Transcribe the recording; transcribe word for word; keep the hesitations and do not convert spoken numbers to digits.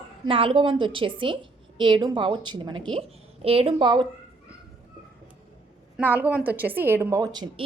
నాలుగో వంతు వచ్చేసి ఏడు బావు వచ్చింది మనకి. ఏడు బావు, నాలుగో వంతు వచ్చేసి ఏడు బావు వచ్చింది.